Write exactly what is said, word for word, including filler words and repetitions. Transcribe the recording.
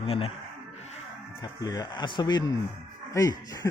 เหมือนกันนะ ครับเรืออัศวินเอ้ย